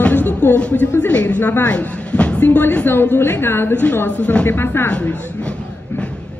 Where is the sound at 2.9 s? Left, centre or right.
Left.